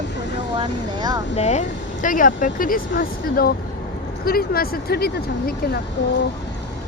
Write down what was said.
보려고 하는데요. 네. 저기 앞에 크리스마스 트리도 장식해놨고.